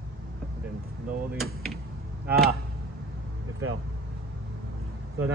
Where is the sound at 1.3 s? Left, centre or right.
Centre.